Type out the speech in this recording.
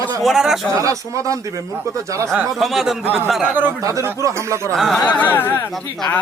ওনারা যারা সমাধান দিবে, মূল কথা যারা সমাধান দিবে তারা, তাদের উপরও হামলা করা হয়।